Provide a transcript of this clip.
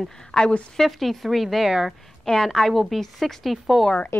I was 53 there, and I will be 64.